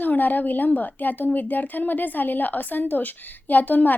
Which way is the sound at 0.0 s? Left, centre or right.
Left.